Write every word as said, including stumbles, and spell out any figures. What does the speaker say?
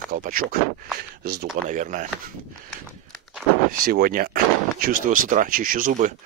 Колпачок сдуло, наверное. Сегодня чувствую с утра, чищу зубы.